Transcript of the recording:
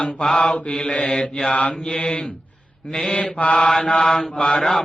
เผากิเลสอย่างยิ่ง Nibbānaṃ